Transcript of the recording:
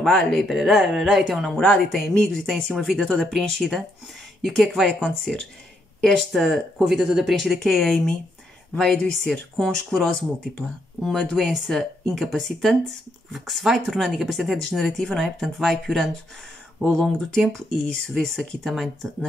Trabalha e parará, e tem um namorado e tem amigos e tem assim uma vida toda preenchida. E o que é que vai acontecer? Esta, com a vida toda preenchida, que é a Amy, vai adoecer com esclerose múltipla, uma doença incapacitante, que se vai tornando incapacitante, é degenerativa, não é? Portanto, vai piorando ao longo do tempo, e isso vê-se aqui também.